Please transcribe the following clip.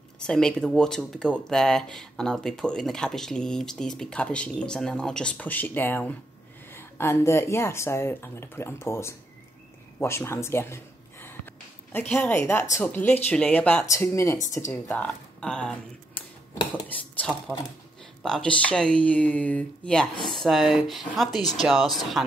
So maybe the water will go up there and I'll be putting the cabbage leaves, these big cabbage leaves, and then I'll just push it down. And yeah, so I'm going to put it on pause. Wash my hands again. Okay, that took literally about 2 minutes to do that. Put this top on, but I'll just show you. Yes, so have these jars to hand.